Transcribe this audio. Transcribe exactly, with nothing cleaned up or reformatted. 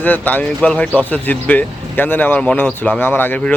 যে তামিম ইকবাল ভাই টসে জিতবে, কেন জানি আমার মনে হচ্ছিল। আমি আমার আগের ভিডিও।